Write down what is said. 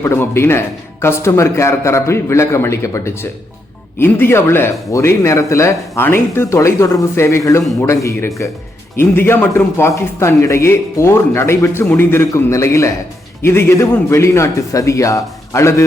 அப்படின்னு customer care தரப்பில் விளக்கம் அளிக்கப்பட்டுச்சு. இந்தியாவுல ஒரே நேரத்துல அனைத்து தொலைத்தொடர்பு சேவைகளும் முடங்கி இருக்கு. இந்தியா மற்றும் பாகிஸ்தான் இடையே போர் நடைபெற்று முடிந்திருக்கும் நிலையில இது எதுவும் வெளிநாட்டு சதியா அல்லது